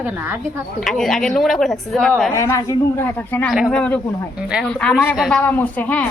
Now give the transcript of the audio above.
না, আগে থাকতো। আগে আগে নোংরা করে থাকছে যে মাথা। হ্যাঁ, মাঝে নোংরা হয়ে থাকছে না, নোংরা মধ্যে কোন হয়। এখন তো আমার একবার বাবা মরছে, হ্যাঁ।